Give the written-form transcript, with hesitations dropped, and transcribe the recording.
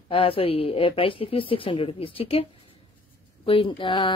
Sorry price लिखी हुई 600 rupees, ठीक है। कोई।